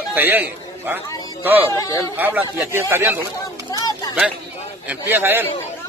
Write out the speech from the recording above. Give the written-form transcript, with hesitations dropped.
Se llegue, ¿va? Todo lo que él habla y aquí está viendo, ¿ve? ¿Ve? Empieza él.